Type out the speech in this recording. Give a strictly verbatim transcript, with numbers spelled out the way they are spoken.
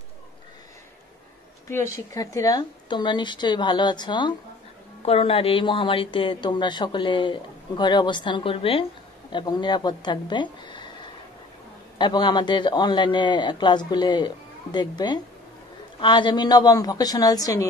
প্রিয় শিক্ষার্থীরা, তোমরা নিশ্চয়ই ভালো আছো। করোনার এই মহামারীতে তোমরা সকলে ঘরে অবস্থান করবে এবং নিরাপদ থাকবে এবং আমাদের অনলাইনে ক্লাসগুলো দেখবে। আজ আমি নবম ভোকেশনাল শ্রেণী।